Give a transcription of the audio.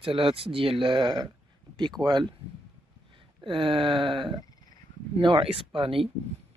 شتلات ديال بيكوال، نوع إسباني.